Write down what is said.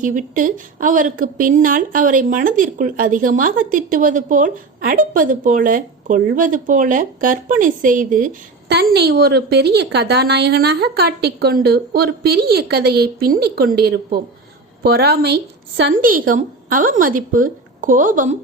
விட்டு அவருக்கு பின்னால் அவரை மனதிற்குள் அதிகமாக திட்டுவது போல், அடிப்பது போல, கொல்வது போல கற்பனை செய்து தன்னை ஒரு பெரிய கதாநாயகனாக காட்டிக்கொண்டு ஒரு பெரிய கதையை பின்னிக் கொண்டிருப்போம். பொறாமை, சந்தேகம், அவமதிப்பு, கோபம்.